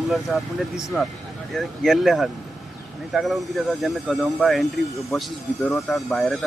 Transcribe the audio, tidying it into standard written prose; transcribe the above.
आहात पूण ते दिसनात, ते गेल्ले आहात. आनी ताका लागून कितें जाता, जेन्ना कदंबा एंट्री बशीस भितर वतात, भायर येतात.